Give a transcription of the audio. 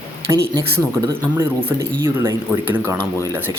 ഇനി നെക്സ്റ്റ് നോക്കേണ്ടത്, നമ്മൾ ഈ റൂഫിന്റെ ഈ ഒരു ലൈൻ ഒരിക്കലും കാണാൻ പോകുന്നില്ല.